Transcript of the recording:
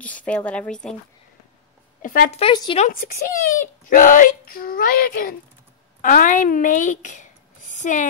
Just failed at everything. If at first you don't succeed, try, try again. I make sand.